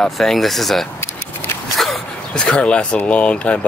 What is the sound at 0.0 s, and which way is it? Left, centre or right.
Speech, centre.